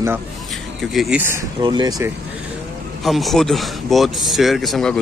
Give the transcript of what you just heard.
ना, क्योंकि इस रोले से हम खुद बहुत सीवियर किस्म का।